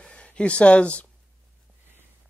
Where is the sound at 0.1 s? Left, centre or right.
Left.